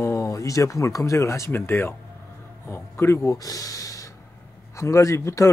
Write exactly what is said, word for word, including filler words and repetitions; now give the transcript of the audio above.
어, 이 제품을 검색을 하시면 돼요. 어, 그리고 한 가지 부탁을.